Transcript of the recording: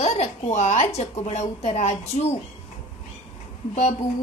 रकुआ जको बड़ा ऊ तराजू। बबू।